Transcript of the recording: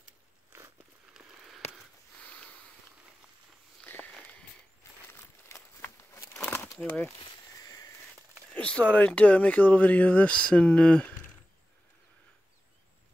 Anyway, I just thought I'd make a little video of this and.